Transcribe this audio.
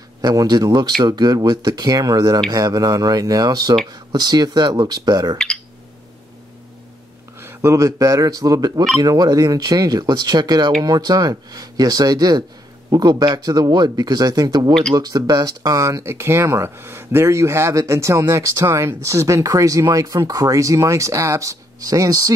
That one didn't look so good with the camera that I'm having on right now, so let's see if that looks better. A little bit better. It's a little bit, you know what? I didn't even change it. Let's check it out one more time. Yes, I did. We'll go back to the wood because I think the wood looks the best on a camera. There you have it. Until next time, this has been Crazy Mike from Crazy Mike's Apps, saying see.